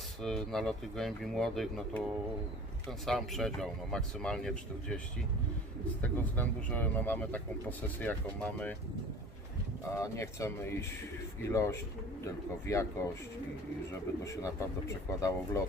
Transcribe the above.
Na loty gołębi młodych, no to ten sam przedział, no maksymalnie 40, z tego względu, że no mamy taką posesję, jaką mamy, a nie chcemy iść w ilość, tylko w jakość i żeby to się naprawdę przekładało w lot.